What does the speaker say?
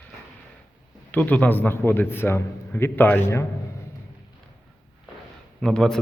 Тут у нас знаходиться вітальня на 20.